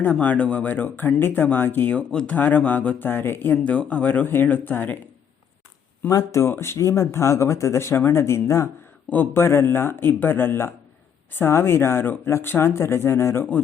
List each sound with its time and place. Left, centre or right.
0.0 s speech: left
1.9 s speech: centre
3.5 s speech: centre
6.1 s speech: left
6.5 s speech: left
9.0 s speech: left